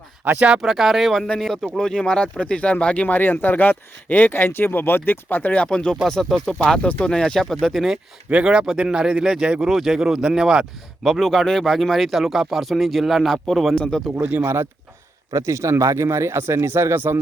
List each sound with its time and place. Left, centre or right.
0.6 s speech: centre; by 5.6 s left
5.6 s speech: centre
8.3 s speech: centre
11.0 s speech: centre
13.7 s speech: centre
14.2 s speech: right
14.4 s speech: right